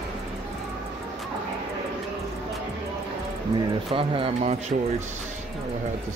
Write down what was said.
I mean, if I had my choice, I would have to